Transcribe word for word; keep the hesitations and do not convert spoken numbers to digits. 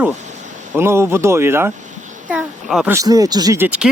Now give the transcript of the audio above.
У новобудові, да? Так. А прийшли чужі дядьки.